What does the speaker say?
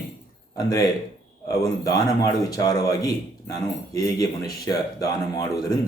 ಅಂದರೆ ಒಂದು ದಾನ ಮಾಡುವ ವಿಚಾರವಾಗಿ ನಾನು ಹೇಗೆ ಮನುಷ್ಯ ದಾನ ಮಾಡುವುದರಿಂದ.